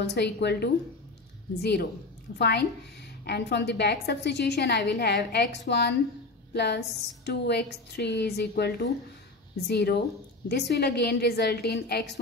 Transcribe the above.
Also equal to 0. Fine. And from the back substitution I will have x1 plus 2x3 is equal to 0. This will again result in x1.